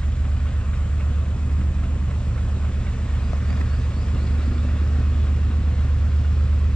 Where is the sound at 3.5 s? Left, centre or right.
Left.